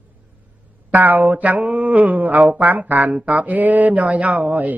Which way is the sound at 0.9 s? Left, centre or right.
Right.